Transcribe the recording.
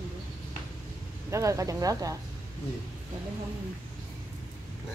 Đó rồi, coi chừng rớt kìa. Gì?